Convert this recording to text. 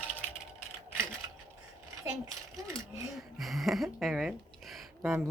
Sen kıstın mı? Evet. Ben.